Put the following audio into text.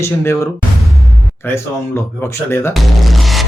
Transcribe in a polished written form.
చేసింది ఎవరు? క్రైస్తవంలో వివక్ష లేదా?